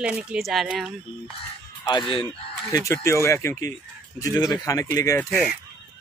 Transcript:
लेने के लिए जा रहे हैं हम। आज फिर छुट्टी हो गया क्योंकि जीजू को दिखाने के लिए गए थे।